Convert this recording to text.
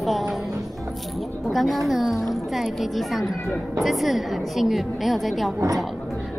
我刚刚呢在飞机上呢，这次很幸运没有再掉护照了。